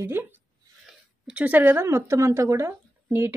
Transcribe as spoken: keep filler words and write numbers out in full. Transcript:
ఇది చూసారు కదా, మొత్తం అంతా కూడా నీట్.